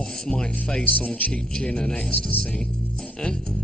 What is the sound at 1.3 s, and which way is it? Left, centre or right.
Speech, left.